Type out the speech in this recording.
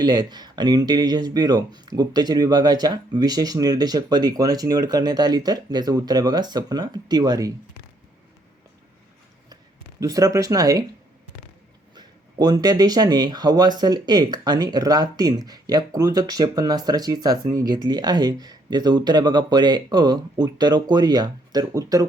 आहेत. आणि intelligence bureau, गुप्तचर विभागाच्या विशेष निर्देशकपदी कोणाची निवड करण्यात आली? तर त्याचं उत्तर आहे बघा सपना तिवारी. दुसरा प्रश्न आहे, कोणत्या देशाने हवासल 1 आणि रा 3 या क्रूज क्षेपणास्त्राची चाचणी घेतली आहे? ज्याचं उत्तर आहे बघा पर्याय अ, उत्तर कोरिया. तर उत्तर